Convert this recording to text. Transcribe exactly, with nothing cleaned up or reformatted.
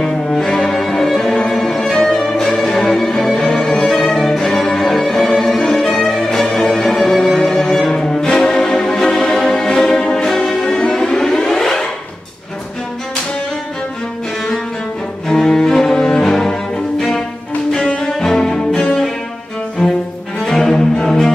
(no speech)